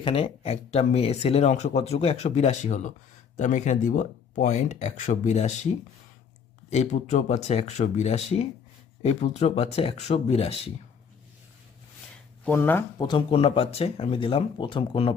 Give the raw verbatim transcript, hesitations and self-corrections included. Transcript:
এখানে একটা মেয়ে ছেলের অংশ কতটুকু? একশো বিরাশি হলো। তো আমি এখানে দিব পয়েন্ট একশো বিরাশি। এই পুত্র পাচ্ছে একশো বিরাশি, এই পুত্র পাচ্ছে একশো বিরাশি। কন্যা, প্রথম কন্যা পাচ্ছে, আমি দিলাম প্রথম কন্যা।